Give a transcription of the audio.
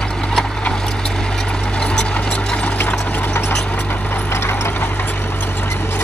(no speech)